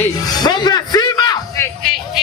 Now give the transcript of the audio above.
Mão pra cima!